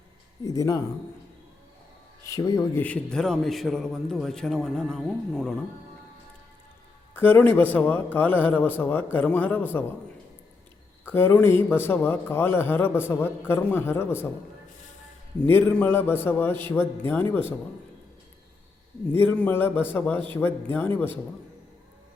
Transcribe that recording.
ಈ ದಿನ ಶಿವಯೋಗಿ ಸಿದ್ದರಾಮೇಶ್ವರರ ಒಂದು ವಚನವನ್ನು ನಾವು ನೋಡೋಣ. ಕರುಣಿ ಬಸವ ಕಾಲಹರ ಬಸವ ಕರ್ಮಹರ ಬಸವ. ಕರುಣಿ ಬಸವ ಕಾಲಹರ ಬಸವ ಕರ್ಮಹರ ಬಸವ. ನಿರ್ಮಳ ಬಸವ ಶಿವಜ್ಞಾನಿ ಬಸವ. ನಿರ್ಮಳ ಬಸವ ಶಿವಜ್ಞಾನಿ ಬಸವ.